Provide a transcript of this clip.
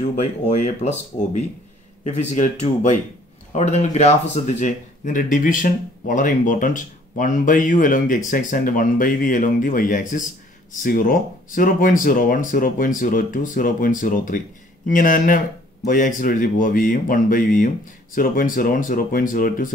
2 by OA plus OB. F is equal 2 by, അവിടെ നിങ്ങൾ graph ശ്രദ്ധിച്ചേ, ഇതിന്റെ division വളരെ important. 1 by u along the x axis and 1 by v along the y axis. 0, 0.01, 0.02, 0.03, ഇങ്ങനെ തന്നെ Y axis എഴുതി പോവുക. വിയും 1 ബൈ വിയും 0.01, 0.02.